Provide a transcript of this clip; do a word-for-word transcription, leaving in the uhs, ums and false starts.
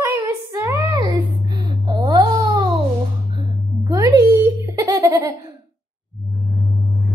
Myself. Oh, goody.